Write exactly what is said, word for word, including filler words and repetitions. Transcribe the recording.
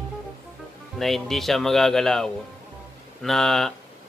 Na hindi siya magagalaw na.